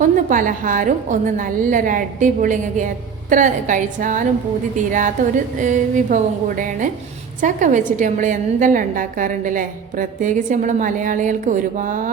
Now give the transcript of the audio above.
ഒന്ന് പലഹാരവും ഒന്ന് നല്ലൊരു അടിപൊളി, നിങ്ങൾക്ക് എത്ര കഴിച്ചാലും പൂതി തീരാത്ത ഒരു വിഭവം കൂടെയാണ്. ചക്ക വെച്ചിട്ട് നമ്മൾ എന്തെല്ലാം ഉണ്ടാക്കാറുണ്ടല്ലേ. പ്രത്യേകിച്ച് നമ്മൾ മലയാളികൾക്ക് ഒരുപാട്.